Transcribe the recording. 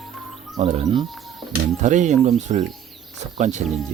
오늘은 멘탈의 연금술 습관 챌린지.